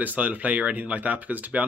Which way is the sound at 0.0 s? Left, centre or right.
Right.